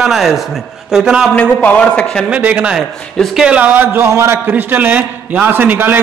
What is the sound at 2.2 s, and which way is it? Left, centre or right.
A man's voice, centre.